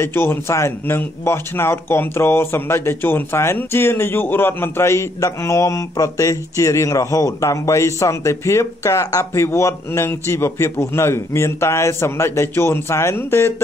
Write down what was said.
ជោហ៊ុនសែន និងបោះឆ្នោតគាំទ្រសម្ដេចតេជោហ៊ុនសែនជានាយករដ្ឋមន្ត្រីដឹកនាំប្រទេសជារៀងរហូត ដើម្បីសន្តិភាព ការអភិវឌ្ឍនិងជីវភាពរស់នៅ។ មានតែសម្ដេចតេជោហ៊ុនសែនទេ។